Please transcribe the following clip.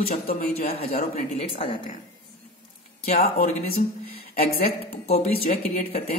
कुछ हफ्तों में ही जो है हजारों प्लेंटिलेट्स आ जाते हैं। क्या organism exact copies जो है क्रिएट करते हैं?